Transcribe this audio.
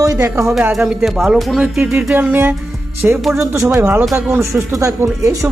দেখা হবে আগামীতে ভালো কোনো একটি টিউটোরিয়াল নিয়ে। সেই পর্যন্ত সবাই ভালো থাকুন, সুস্থ থাকুন। এই।